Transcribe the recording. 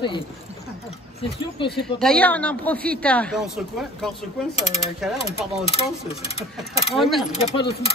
C'est sûr que c'est pas. D'ailleurs, on en profite. Quand on se coince à Calais, on part dans l'autre sens. Il n'y a pas de souci.